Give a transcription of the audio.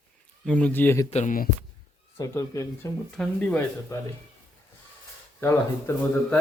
અમે જઈએ ખેતરમાં. શટર પહેરી છે, ઠંડી વાય છે તારે. ચાલો, ખેતરમાં જતા.